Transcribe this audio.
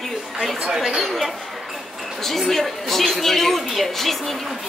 Олицетворение жизнелюбия, жизнелюбия.